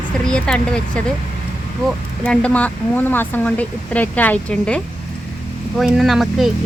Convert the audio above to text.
ചെറിയ തണ്ട് വെച്ചത് ഇപ്പോൾ 2-3 മാസം കൊണ്ട് ഇത്രയൊക്കെ ആയിട്ടുണ്ട്. അപ്പോൾ ഇന്ന് നമുക്ക്